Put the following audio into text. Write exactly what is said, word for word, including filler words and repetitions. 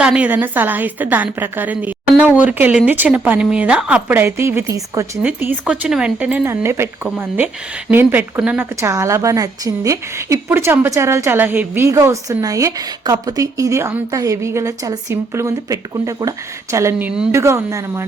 తను ఏదైనా సలహా ఇస్తే దాని ప్రకారం అన్న ఊరికి వెళ్ళింది చిన్న పని మీద. అప్పుడైతే ఇవి తీసుకొచ్చింది. తీసుకొచ్చిన వెంటనే నన్నే పెట్టుకోమంది. నేను పెట్టుకున్నా, నాకు చాలా బాగా నచ్చింది. ఇప్పుడు చంపచారాలు చాలా హెవీగా వస్తున్నాయి. కాకపోతే ఇది అంత హెవీగా లేదు, చాలా సింపుల్గా ఉంది. పెట్టుకుంటే కూడా చాలా నిండుగా ఉందన్నమాట.